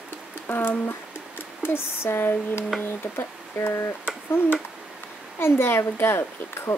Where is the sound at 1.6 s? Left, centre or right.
Left.